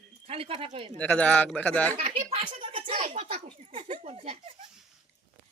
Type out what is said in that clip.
খালি কথা কই না। দেখা যাক, দেখা যাক। কাকি পাশে দরকার চাই। কথা কইস।